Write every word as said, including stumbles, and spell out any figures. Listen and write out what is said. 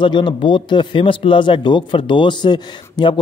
जो है ना बहुत फेमस प्लाजा है ढोक फरदोस। ये आपको।